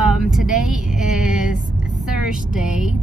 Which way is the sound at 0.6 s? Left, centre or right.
Centre.